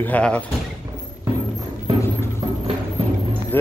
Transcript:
You have.